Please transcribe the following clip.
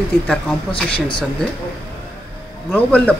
தீத்தார் compositions வந்து குளோபலில்.